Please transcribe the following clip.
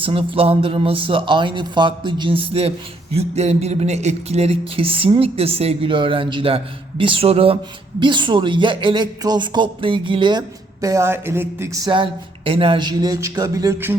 Sınıflandırılması, aynı farklı cinsli yüklerin birbirine etkileri kesinlikle sevgili öğrenciler. Bir soru ya elektroskopla ilgili veya elektriksel enerjiyle çıkabilir. Çünkü